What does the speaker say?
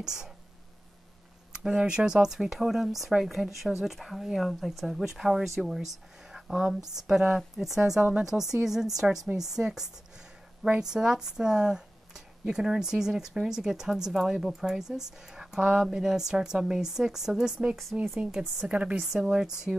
But there it shows all three totems, right? Kind of shows which power, you know, like I said, which power is yours. But it says Elemental Season starts May 6th, right? So that's the, you can earn season experience and get tons of valuable prizes. And it starts on May 6th. So this makes me think it's going to be similar to